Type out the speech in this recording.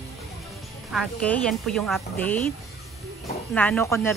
Okay, yan po yung update. Nano ko na.